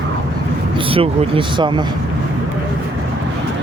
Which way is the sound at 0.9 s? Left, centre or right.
Right.